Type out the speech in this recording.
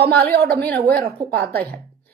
Soomaaliya oo dhamm inay weerar ku qaaday hay.